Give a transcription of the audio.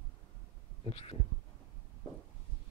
2000.